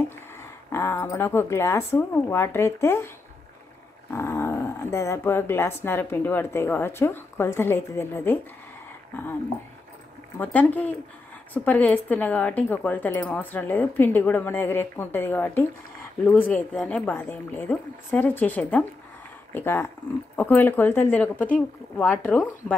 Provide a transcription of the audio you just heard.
మనం ఒక glass water అయితే దాదాపు గ్లాసున్నర పిండి పడతాయి కావచ్చు, కొలతలు అయితే తెలియదు. మొత్తానికి సూపర్గా వేస్తున్నా కాబట్టి ఇంకా కొలతలు ఏం అవసరం లేదు. పిండి కూడా మన దగ్గర ఎక్కువ ఉంటుంది కాబట్టి లూజ్గా అవుతుంది అనే బాధ ఏం లేదు. సరే చేసేద్దాం. ఇక ఒకవేళ కొలతలు తెలియకపోతే వాటరు.